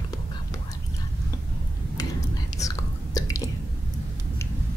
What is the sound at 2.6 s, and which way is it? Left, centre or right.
Whispering, centre.